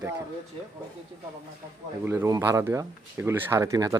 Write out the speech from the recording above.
দেখেন এগুলি রুম ভাড়া দেওয়া, এগুলি ৩,৫০০।